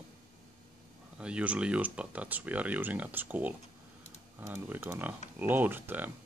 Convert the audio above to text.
usually used, but that's we are using at school. And we're gonna load them.